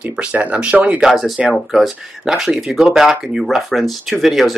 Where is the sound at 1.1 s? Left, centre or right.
Centre.